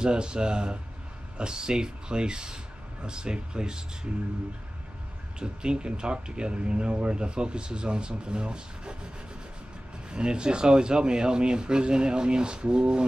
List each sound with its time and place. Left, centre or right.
0.0 s speech: right
5.4 s speech: right
10.0 s speech: right